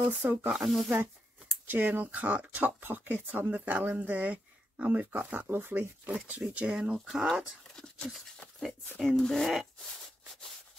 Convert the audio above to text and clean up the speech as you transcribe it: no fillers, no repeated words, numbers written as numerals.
Also got another journal card, top pocket on the vellum there, and we've got that lovely glittery journal card that just fits in there.